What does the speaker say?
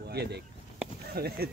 ये देख।